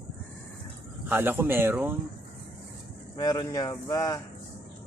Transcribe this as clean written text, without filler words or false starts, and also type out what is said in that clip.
Kala ko meron. Meron nga ba?